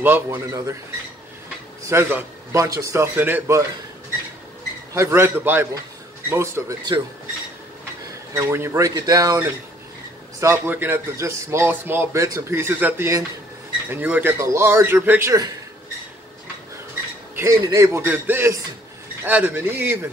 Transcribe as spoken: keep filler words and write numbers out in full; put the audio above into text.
Love one another. It says a bunch of stuff in it, but I've read the Bible, most of it too. And when you break it down and stop looking at the just small, small bits and pieces at the end, and you look at the larger picture, Cain and Abel did this, Adam and Eve, and